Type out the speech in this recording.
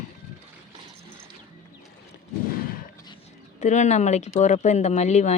திருவண்ணாமலைக்கு போகிறப்ப இந்த மல்லி.